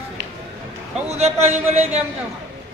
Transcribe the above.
1481માં લઈ ગયા એમ કેમ?